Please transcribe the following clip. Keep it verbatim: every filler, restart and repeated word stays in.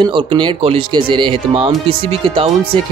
और किनेयर्ड कॉलेज के ज़ेर एहतमाम P C B के तआवुन से।